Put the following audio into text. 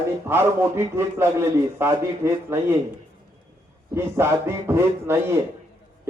आणि फार मोठी ठेच लागलेली, साधी ठेच नाहीये ही, साधी ठेच नाहीये.